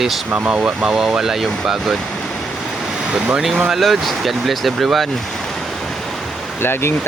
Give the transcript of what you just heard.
Least mawawala yung pagod. Good morning, mga Lods. God bless everyone. Laging